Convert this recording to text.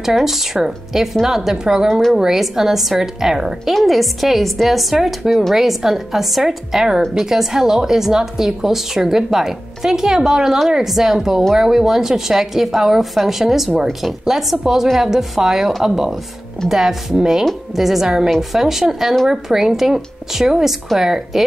Returns true. If not, the program will raise an AssertError. In this case, the assert will raise an AssertError because hello is not equals to goodbye. Thinking about another example where we want to check if our function is working. Let's suppose we have the file above. Def main, this is our main function, and we're printing 2 square.